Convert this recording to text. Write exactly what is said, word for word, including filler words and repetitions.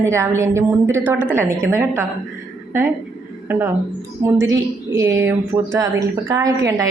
രാവിലെ എന്റെ മുന്തിരിത്തോട്ടത്തിലാണ് നിൽക്കുന്നത് കേട്ടോ. ഏ കണ്ടോ, മുന്തിരി പൂത്ത് അതിലിപ്പോൾ കായൊക്കെ ഉണ്ടായി.